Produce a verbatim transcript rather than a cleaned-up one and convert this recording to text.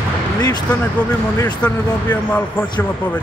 Ništa ne gubimo, ništa ne dobijamo, ali hoćemo pobeđivati.